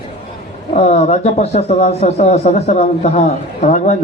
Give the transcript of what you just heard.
ರಾಜ್ಯ ಪರಿಷತ್ ಸದಸ್ಯರಾದಂತಹ ರಾಘವೇಂದ್ರ.